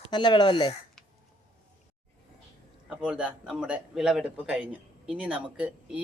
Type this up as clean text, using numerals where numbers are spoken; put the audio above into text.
നല്ല വിളവല്ലേ? അപ്പോൾ ദാ നമ്മുടെ വിളവെടുപ്പ് കഴിഞ്ഞു. ഇനി നമുക്ക് ഈ